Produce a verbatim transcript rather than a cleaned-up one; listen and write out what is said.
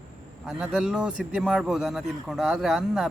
ಅನ್ನದಲ್ಲೂ ಸಿದ್ಧಿ ಮಾಡ್ಬೋದು ಅನ್ನ ತಿಂದ್ಕೊಂಡು, ಆದರೆ ಅನ್ನ.